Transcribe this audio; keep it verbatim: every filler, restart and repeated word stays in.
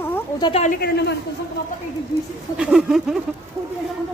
O, dadali ka na naman kung saan ka mapatigil, buwisit. Buti na naman.